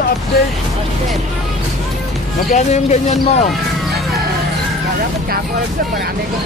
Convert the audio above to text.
Update. Magkano yung ganyan mo? Dapat kapwa sir, marami.